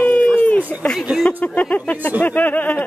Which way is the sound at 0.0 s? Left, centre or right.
Left.